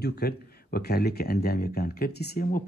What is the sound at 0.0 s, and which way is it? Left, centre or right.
Speech, left.